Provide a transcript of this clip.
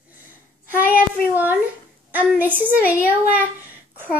Hi everyone, this is a video where